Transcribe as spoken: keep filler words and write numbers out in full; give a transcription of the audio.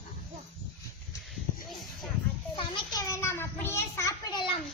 சமைக்க வேண்டாம், அப்படியே சாப்பிடலாம்.